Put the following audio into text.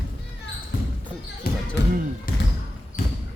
Two 맞죠?